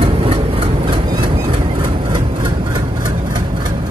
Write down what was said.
(no speech)